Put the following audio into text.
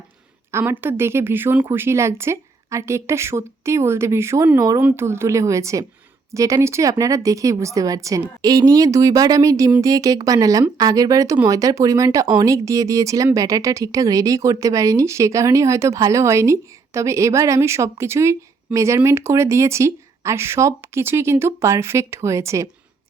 আমার তো দেখে ভীষণ খুশি লাগছে। আর কেকটা সত্যি বলতে ভীষণ নরম তুলতুলে হয়েছে, যেটা নিশ্চয়ই আপনারা দেখেই বুঝতে পারছেন। এই নিয়ে দুইবার আমি ডিম দিয়ে কেক বানালাম। আগেরবারে তো ময়দার পরিমাণটা অনেক দিয়ে দিয়েছিলাম, ব্যাটারটা ঠিকঠাক রেডি করতে পারিনি, সে কারণেই হয়তো ভালো হয়নি। তবে এবার আমি সব কিছুই মেজারমেন্ট করে দিয়েছি আর সব কিছুই কিন্তু পারফেক্ট হয়েছে।